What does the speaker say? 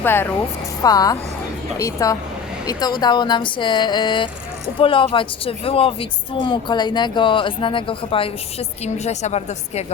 Berów trwa i to udało nam się upolować czy wyłowić z tłumu kolejnego znanego chyba już wszystkim Grzesia Bardowskiego.